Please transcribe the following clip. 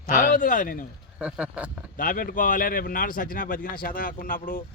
తాగవద్దు కాదు, నేను దాపెట్టుకోవాలి. రేపు నాడు సచ్చినా బతికినా చేత కాకున్నప్పుడు.